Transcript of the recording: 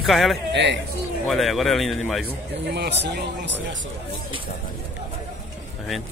Carrela? É. Olha aí, agora é linda demais, viu? Tem mansinha e mansinha assim. Tá vendo?